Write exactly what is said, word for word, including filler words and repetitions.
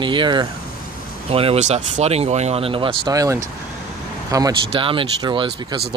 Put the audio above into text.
The year when there was that flooding going on in the West Island, how much damage there was because of the